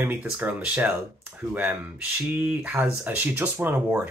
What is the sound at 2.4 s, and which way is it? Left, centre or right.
Speech, right.